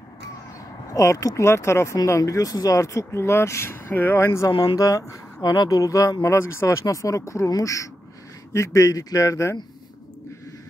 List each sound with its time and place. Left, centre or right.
0.9 s speech: left
4.5 s speech: left
6.3 s speech: left